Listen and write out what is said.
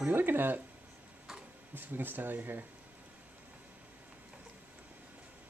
What are you looking at? Let's see if we can style your hair.